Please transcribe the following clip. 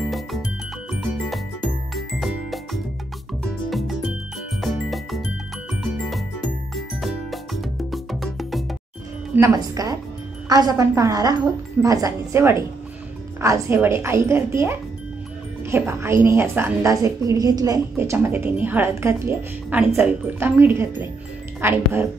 नमस्कार, आज आपण पाहणार आहोत भाजणीचे वडे. आज हे वडे आई करते आहे. हे पहा, आईने ह्याचा अंदाजे पीठ घेतलंय, याच्यामध्ये तिने हळद घातली आहे आणि चवीपुरता मीठ घातलंय आणि.